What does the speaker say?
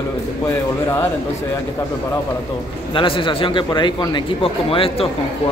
Se puede volver a dar, entonces hay que estar preparado para todo. Da la sensación que por ahí con equipos como estos, con